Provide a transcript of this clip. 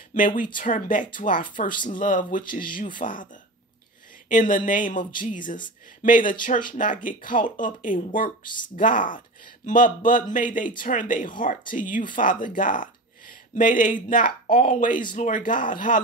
May we turn back to our first love, which is you, Father. In the name of Jesus, may the church not get caught up in works, God, but may they turn their heart to you, Father God. May they not always, Lord God,